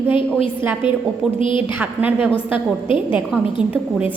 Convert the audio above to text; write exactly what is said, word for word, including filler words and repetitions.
ভাই ওই স্ল্যাবের ওপর দিয়ে ঢাকনার ব্যবস্থা করতে, দেখো আমি কিন্তু করেছি।